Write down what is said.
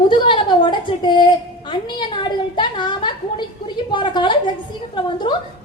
முதுகெலும்பை உடைச்சிட்டு அந்நிய நாடுகள்கிட்ட நாம கூடி குறுகி போற காலம் வெகு சீக்கிரத்துல வந்துரும்.